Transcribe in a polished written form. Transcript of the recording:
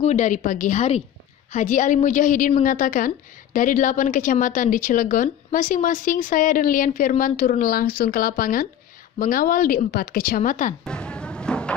Dari pagi hari. Haji Ali Mujahidin mengatakan, dari 8 kecamatan di Cilegon, masing-masing saya dan Lian Firman turun langsung ke lapangan, mengawal di 4 kecamatan.